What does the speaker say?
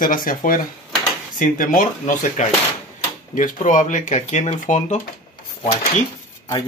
Hacia afuera, sin temor, no se cae. Y es probable que aquí en el fondo o aquí haya.